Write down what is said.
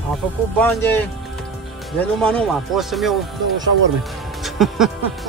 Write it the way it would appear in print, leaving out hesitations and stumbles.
Am făcut bani de numai, pot să-mi iau două șaorme.